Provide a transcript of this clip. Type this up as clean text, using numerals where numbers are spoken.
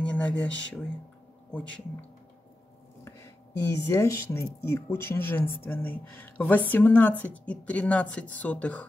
Ненавязчивый. Очень. И изящный, и очень женственный. 18,13.